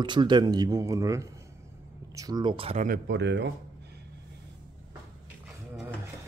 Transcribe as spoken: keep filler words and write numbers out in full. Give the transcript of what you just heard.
돌출된 이 부분을 줄로 갈아내 버려요.